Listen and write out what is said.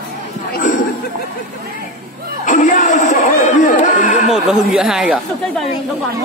Hưng Nghĩa 1 và Hưng Nghĩa 2 cả.